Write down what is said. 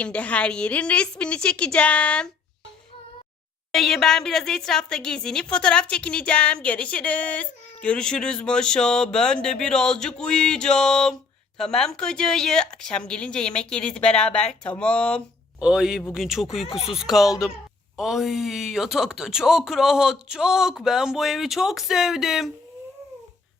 Şimdi her yerin resmini çekeceğim. Ben biraz etrafta gezinip fotoğraf çekineceğim. Görüşürüz. Görüşürüz Maşa. Ben de birazcık uyuyacağım. Tamam kocayı. Akşam gelince yemek yeriz beraber. Tamam. Ay bugün çok uykusuz kaldım. Ay yatakta çok rahat, çok. Ben bu evi çok sevdim.